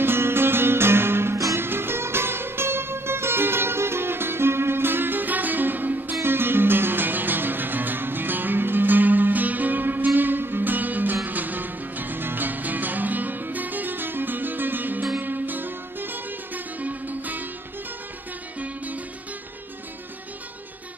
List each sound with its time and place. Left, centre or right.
0.0 s music: right
6.2 s music: right